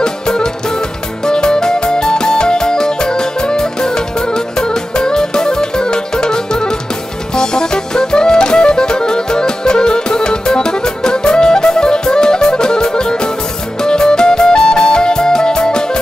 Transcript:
(no speech)